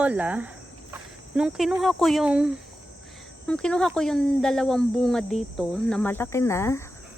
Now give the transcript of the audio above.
Lola, nung kinuha ko yung dalawang bunga dito na malaki na,